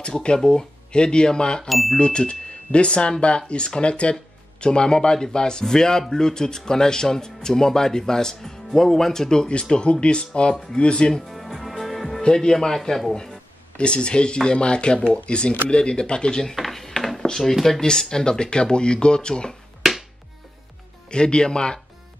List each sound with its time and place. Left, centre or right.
0.0 s speech: left
1.7 s speech: centre
2.0 s speech: left
9.5 s speech: left
11.2 s music: centre
12.2 s speech: centre
13.7 s speech: left
16.5 s a sound: centre
17.8 s speech: centre
19.8 s music: centre
21.1 s speech: left